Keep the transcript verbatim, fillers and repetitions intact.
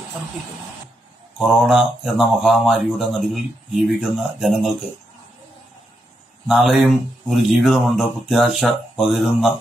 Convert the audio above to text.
അർപ്പിക്കുന്നു. കൊറോണ എന്ന മഹാമാരിയുടെ നടുവിൽ ജീവിക്കുന്ന ജനങ്ങൾക്ക് നാളെയും ഒരു ജീവിതമുണ്ട്, പ്രത്യാശ പകരുന്ന.